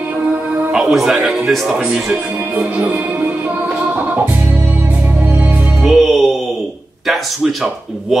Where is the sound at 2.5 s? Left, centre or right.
Right.